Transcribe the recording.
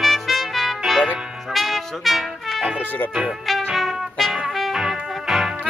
Pardon me? Is that where you're sitting? I'm going to sit up there.